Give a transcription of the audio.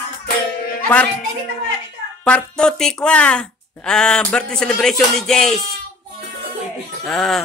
Part 2 tikwa. Birthday celebration ni Jace.